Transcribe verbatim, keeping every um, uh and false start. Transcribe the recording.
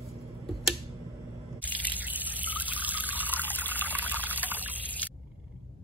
(no speech)